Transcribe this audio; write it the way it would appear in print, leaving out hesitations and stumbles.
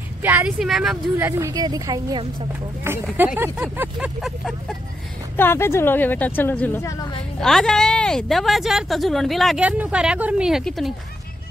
प्यारी सी मैम अब झूला झूल के दिखाएंगे हम सबको। कहाँ पे झूलोगे बेटा? चलो झूलो। चलो मैम। आ जाए दवा जार तो झूलन भी लागे, न्यू करे गर्मी है कितनी।